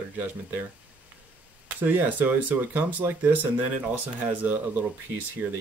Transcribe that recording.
Better judgment there. So yeah, so it comes like this, and then it also has a little piece here that